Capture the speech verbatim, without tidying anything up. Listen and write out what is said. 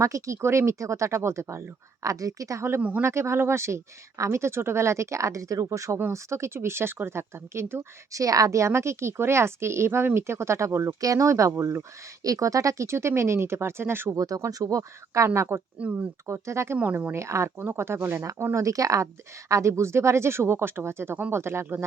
আমাকে কি করে মিথ্যে কথাটা বলতে পারলো? আদ্রিত কি তাহলে মোহনাকে ভালোবাসে? আমি তো ছোটবেলা থেকে আদ্রিতের উপর সমস্ত কিছু বিশ্বাস করে থাকতাম, কিন্তু সে আদি আমাকে কি করে আজকে এইভাবে মিথ্যে কথাটা বললো, কেনই বা বললো? এই কথাটা কিছুতে মেনে নিতে পারছে না শুভ। তখন শুভ কান্না করতে থাকে মনে মনে, আর কোনো কথা বলে না। অন্যদিকে আদ আদি বুঝতে পারে যে শুভ কষ্ট পাচ্ছে, তখন বলতে লাগলো, না।